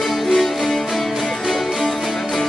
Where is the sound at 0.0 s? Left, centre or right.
Centre.